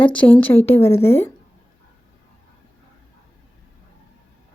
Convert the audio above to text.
Change ஆகிட்டே வருது.